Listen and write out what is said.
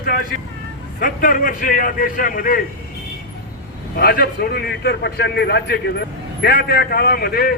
अशी 70 वर्षे या देशामध्ये भाजप सोडून इतर पक्षांनी राज्य केलं. त्या त्या काळामध्ये.